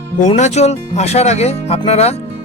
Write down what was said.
অরুণাচল আসার আগে আপনারা